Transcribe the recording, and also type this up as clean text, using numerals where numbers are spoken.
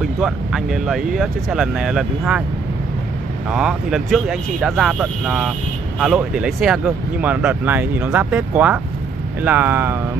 Bình Thuận, anh đến lấy chiếc xe lần này là lần thứ hai. Đó, thì lần trước thì anh chị đã ra tận Hà Nội để lấy xe cơ, nhưng mà đợt này thì nó giáp Tết quá nên là.